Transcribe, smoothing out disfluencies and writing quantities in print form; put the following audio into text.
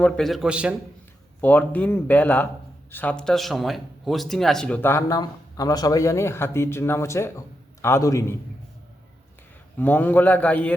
নম্বর পেজের কোশ্চেন, পরদিন বেলা 7টার সময় হস্তিনী আসিল, তাহার নাম আমরা সবাই জানি, হাতিটির নাম হচ্ছে আদরিণী। মঙ্গলা গাইয়ের।